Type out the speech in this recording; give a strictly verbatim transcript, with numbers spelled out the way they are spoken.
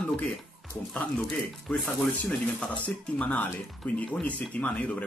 Che, contando che questa collezione è diventata settimanale, quindi ogni settimana io dovrei